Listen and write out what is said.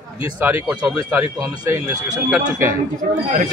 20 तारीख और 24 तारीख को हमसे इन्वेस्टिगेशन कर चुके हैं।